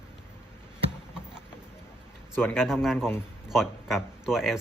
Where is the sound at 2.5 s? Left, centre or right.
Centre.